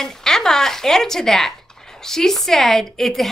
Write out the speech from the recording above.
And Emma added to that. She said it.